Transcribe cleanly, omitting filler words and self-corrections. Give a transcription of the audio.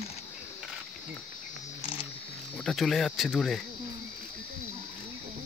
ওটা চলে যাচ্ছে দূরে।